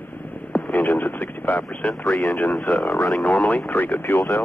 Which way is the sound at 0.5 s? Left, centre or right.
Left.